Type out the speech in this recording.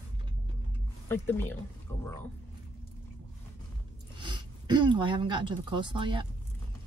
Like the meal overall. Well, I haven't gotten to the coleslaw yet.